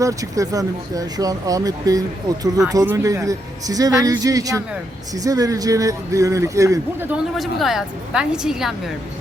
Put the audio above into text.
Çıktı efendim. Yani şu an Ahmet Bey'in oturduğu Ben hiç torunuyla ilgili size Ben hiç verileceği için ilgilenmiyorum. size verileceğine yönelik evin. Burada dondurmacı burada hayatım. Ben hiç ilgilenmiyorum.